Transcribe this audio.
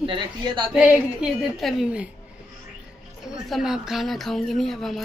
फेंक दिए थे तभी मैं। तो दोस्तों मैं अब खाना खाऊंगी नहीं, अब हमारा।